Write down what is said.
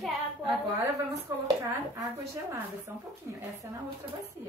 Agora vamos colocar água gelada, só um pouquinho. Essa é na outra bacia.